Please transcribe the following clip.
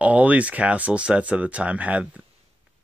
All these castle sets at the time had